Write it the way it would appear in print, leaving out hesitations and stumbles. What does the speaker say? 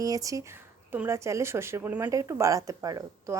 নিয়েছি। তোমরা চাইলে সর্ষের পরিমাণটা একটু বাড়াতে পারো। তো।